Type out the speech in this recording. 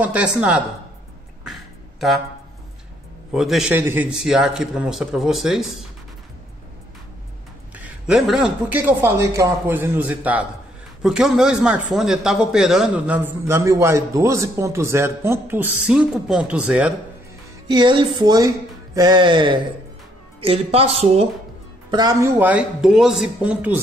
Acontece nada, tá? Vou deixar ele reiniciar aqui para mostrar para vocês. Lembrando, por que que eu falei que é uma coisa inusitada? Porque o meu smartphone estava operando na MIUI 12.0.5.0 e ele passou para a MIUI 12.0.